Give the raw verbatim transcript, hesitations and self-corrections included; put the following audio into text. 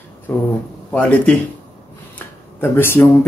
So, quality. The best yung.